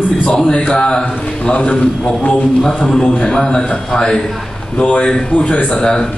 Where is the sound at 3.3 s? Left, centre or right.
Left.